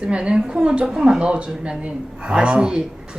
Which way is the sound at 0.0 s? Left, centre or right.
Right.